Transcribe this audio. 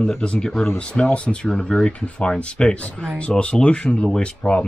That doesn't get rid of the smell since you're in a very confined space. Right. So a solution to the waste problem.